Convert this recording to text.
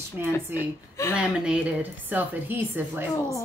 schmancy laminated self-adhesive labels.